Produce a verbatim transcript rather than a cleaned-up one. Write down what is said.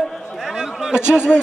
Uch yuz ming.